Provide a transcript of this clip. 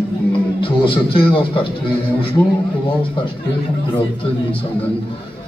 1972, da spilte vi i Oslo, og da spilte vi akkurat den sangen.